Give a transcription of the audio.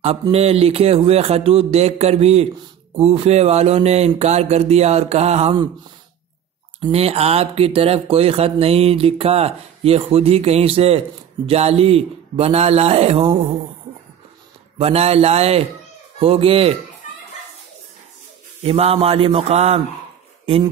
अपने लिखे हुए ख़तूत देखकर भी कूफे वालों ने इनकार कर दिया और कहा, हम ने आपकी तरफ कोई ख़त नहीं लिखा, ये खुद ही कहीं से जाली बनाए लाए होगे। इमाम आली मकाम। इन।